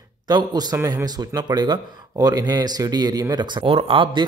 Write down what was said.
तब उस समय हमें सोचना पड़ेगा और इन्हें शेडी एरिया में रख सकते। और आप देख